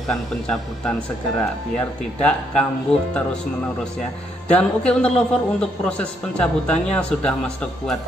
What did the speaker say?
Pencabutan segera biar tidak kambuh terus menerus ya. Dan oke untuk lover, untuk proses pencabutannya sudah Mas Dok buat.